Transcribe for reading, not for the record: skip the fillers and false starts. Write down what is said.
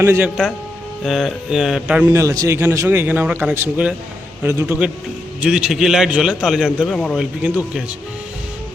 এখানে যে একটা টার্মিনাল আছে, এখানের সঙ্গে এখানে আমরা কানেকশন করে মানে দুটোকে যদি ঠেকিয়ে লাইট জ্বলে তাহলে জানতে হবে আমার ওএলপি কিন্তু ওকে আছে।